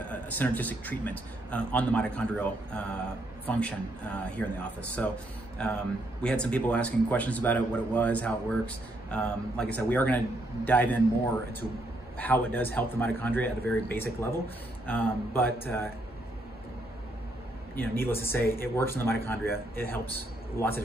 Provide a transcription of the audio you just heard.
A synergistic treatment on the mitochondrial function here in the office. So we had some people asking questions about it, what it was, how it works. Like I said, we are going to dive in more into how it does help the mitochondria at a very basic level. But you know, needless to say, it works in the mitochondria. It helps lots of